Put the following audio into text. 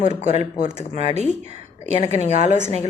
ஒரு குறள் போகிறதுக்கு முன்னாடி எனக்கு நீங்கள் ஆலோசனைகள்.